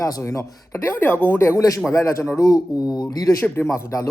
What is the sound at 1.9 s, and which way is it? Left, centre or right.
Speech, left.